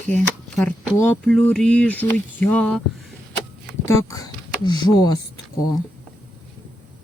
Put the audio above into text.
Картоплю ріжу я так жорстко.